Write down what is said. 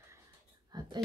At